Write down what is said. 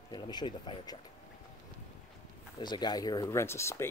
Here, let me show you the fire truck. There's a guy here who rents a space.